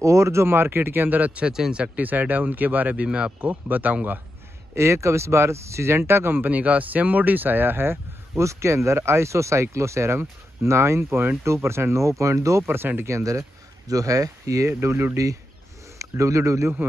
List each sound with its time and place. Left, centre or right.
0.0 s speech: right
1.5 s speech: centre
1.8 s speech: right
4.7 s speech: right
11.4 s speech: right
12.6 s speech: right
13.1 s speech: right
14.7 s speech: right
16.0 s speech: right